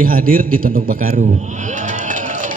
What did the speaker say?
Hadir di Tondok Bakaru.